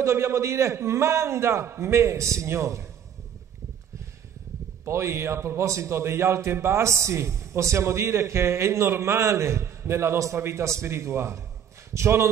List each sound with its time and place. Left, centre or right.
0.0 s a man's voice: right
4.8 s a man's voice: right